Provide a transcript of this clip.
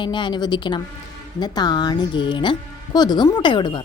എന്നെ അനുവദിക്കണം എന്ന് താണുകേണ് കൊതുക് മുട്ടയോട് പറഞ്ഞു.